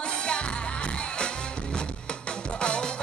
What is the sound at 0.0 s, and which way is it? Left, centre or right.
Music, left.